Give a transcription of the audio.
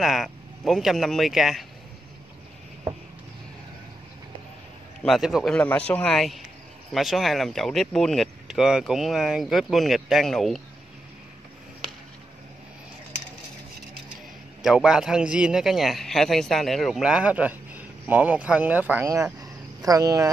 Là 450k. Mà tiếp tục em lên mã số 2. Mã số 2 làm chậu Red Bull nghịch, cũng Red Bull nghịch đang nụ. Chậu ba thân zin đó cả nhà, hai thân xa để rụng lá hết rồi. Mỗi một thân nó khoảng thân.